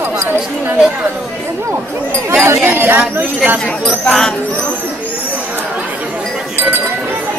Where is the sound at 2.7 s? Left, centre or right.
Right.